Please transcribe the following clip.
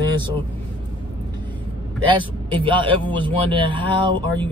So that's, if y'all ever was wondering how are you